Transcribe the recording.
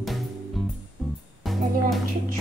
Наливаем чуть-чуть.